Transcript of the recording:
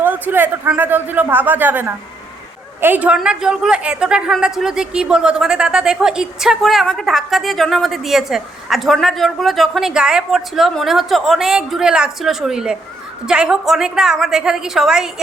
জল ছিল, এত ঠান্ডা জল ছিল, ভাবা যাবে না। এই ঝর্ণার জলগুলো এতটা ঠান্ডা ছিল যে কি বলবো। তোমাদের দাদা দেখো ইচ্ছা করে আমাকে ধাক্কা দিয়ে ঝর্ণার মধ্যে দিয়েছে। আর ঝর্ণার জলগুলো যখনই গায়ে পড়ছিল মনে হচ্ছে অনেক জুড়ে লাগছিল শরীরে। যাই হোক, অনেকটা আমার দেখা দেখি সবাই।